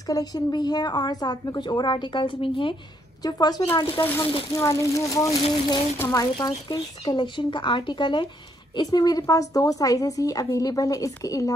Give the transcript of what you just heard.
Collection भी है और साथ में कुछ और आर्टिकल्स भी हैं। जो first one article हम देखने वाले हैं वो ये है, हमारे पास किस कलेक्शन का आर्टिकल है। इसमें मेरे पास दो साइजेस ही अवेलेबल है। इसके अलावा।